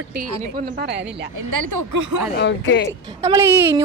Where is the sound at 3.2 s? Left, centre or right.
Centre.